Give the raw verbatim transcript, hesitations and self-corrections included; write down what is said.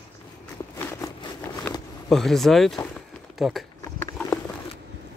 Погрызают. Так.